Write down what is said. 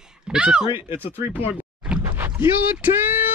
It's a 3 point. Yellowtail!